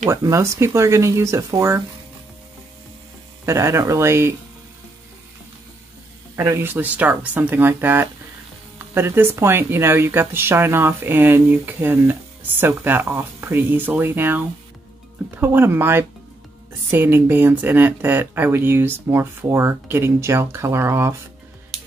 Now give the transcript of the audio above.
What most people are going to use it for, but I don't usually start with something like that. But at this point, you know, you've got the shine off and you can soak that off pretty easily now. I put one of my sanding bands in it that I would use more for getting gel color off.